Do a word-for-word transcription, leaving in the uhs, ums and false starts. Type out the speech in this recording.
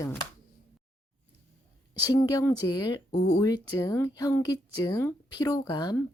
신경질, 우울증, 현기증, 피로감,